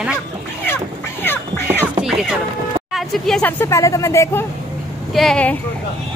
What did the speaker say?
है ना, ठीक है चलो। आ चुकी है। सबसे पहले तो मैं देखूं कि।